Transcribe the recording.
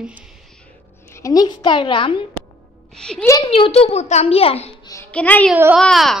En Instagram y en YouTube también, que nadie lo ha.